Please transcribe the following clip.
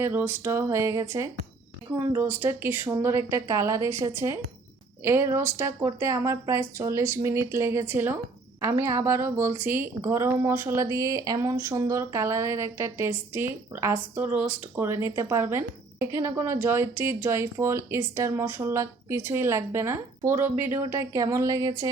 রোস্টও হয়ে গেছে। এখন রোস্টের কি সুন্দর একটা কালার এসেছে। এই রোস্টটা করতে আমার প্রায় 40 মিনিট লেগেছিল। আমি আবারও বলছি, ঘরোয়া মশলা দিয়ে এমন সুন্দর কালারের একটা টেস্টি আস্ত রোস্ট করে নিতে পারবেন। এখানে কোনো জয়ত্রী, জয়ফল, স্টার মশলা কিছুই লাগবে না। পুরো ভিডিওটা কেমন লেগেছে?